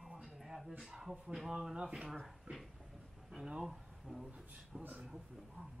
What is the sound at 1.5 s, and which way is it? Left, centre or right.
Speech, centre.